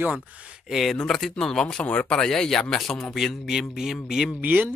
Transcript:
En un ratito nos vamos a mover para allá y ya me asomo bien, bien, bien, bien, bien.